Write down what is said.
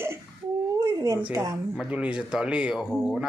อุ้ยเวรกรรม มัจจุรีสตอรี่โอ้โห